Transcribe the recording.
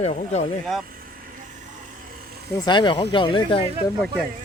แบบของเจ้าเลย ครับ เบิ่งสายแบบของเจ้าเลยแต่บ่แจ้ง